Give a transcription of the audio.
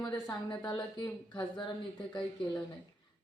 मध्ये सांगण्यात आलं की खासदारांनी इथे काही केलं नाही.